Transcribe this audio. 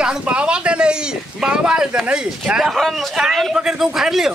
बाबा देने ई बाबा देने ई हम कान पकड़ के उखाड़ लियो।